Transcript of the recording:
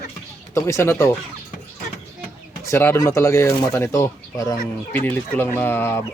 Itong isa na to, sarado na talaga yung mata nito. Parang pinilit ko lang na.